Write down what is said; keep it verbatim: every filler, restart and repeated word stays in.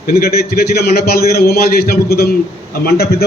ఎందుకంటే చిన్న చిన్న మండపాల దగ్గర హోమాలు చేసినప్పుడు కొంచెం ఆ మంట పెద్ద.